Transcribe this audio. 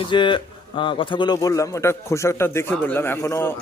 যে কথাগুলো বললাম ওটা খোসাটা দেখে বললাম, এখনও।